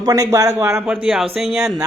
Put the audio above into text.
પણ એક બાળક વારાફરતી આવશે અહીંયા.